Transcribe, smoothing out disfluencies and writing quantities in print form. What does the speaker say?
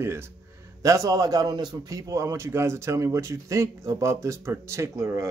Is. That's all I got on this one, people. I want you guys to tell me what you think about this particular